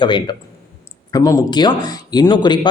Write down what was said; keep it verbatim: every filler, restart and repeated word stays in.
வேண்டும். ரொம்ப முக்கியம். இன்னும் குறிப்பாக.